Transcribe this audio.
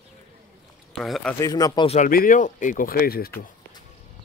Hacéis una pausa al vídeo y cogéis esto.